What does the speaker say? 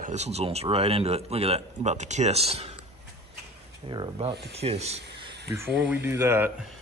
This one's almost right into it. Look at that, about to kiss. They are about to kiss. Before we do that,